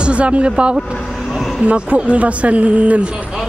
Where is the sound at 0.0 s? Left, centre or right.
Right.